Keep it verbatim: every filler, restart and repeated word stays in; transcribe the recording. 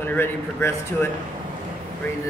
When you're ready to progress to it, bring